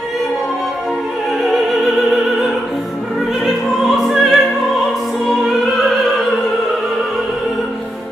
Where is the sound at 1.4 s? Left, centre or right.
Centre.